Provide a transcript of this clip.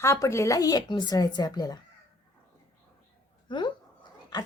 हा पडलेला एक मिसळायचा आहे आपल्याला. आता.